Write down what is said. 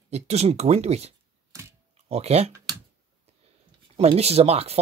It doesn't go into it. Okay. I mean, this is a Mark V.